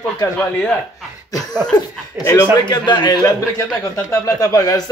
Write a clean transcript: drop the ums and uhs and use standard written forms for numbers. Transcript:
Por casualidad. El hombre que anda con tanta plata para gastar.